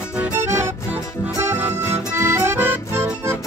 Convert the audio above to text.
(no speech)